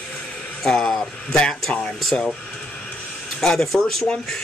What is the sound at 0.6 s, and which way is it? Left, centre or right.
Speech, centre.